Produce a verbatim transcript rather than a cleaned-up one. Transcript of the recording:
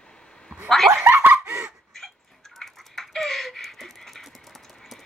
What?